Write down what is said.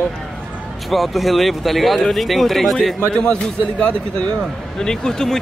Tipo, alto relevo, tá ligado? Eu nem curto muito. Tem um 3D. Mas tem umas luzes ligadas aqui, tá ligado? Eu nem curto muito.